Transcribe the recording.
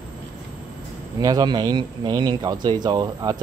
应该说每一年搞这一周啊。